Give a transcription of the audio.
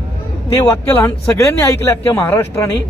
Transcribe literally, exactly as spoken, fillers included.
ते वाक्य लहान सगळ्यांनी ऐकलं, अख्ख्या महाराष्ट्राने.